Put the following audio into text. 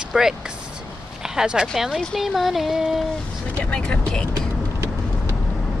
Bricks has our family's name on it. Look at my cupcake.